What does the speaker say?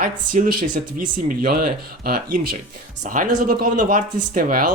5,68 мільйони інший. Загальна заблокована вартість TVL.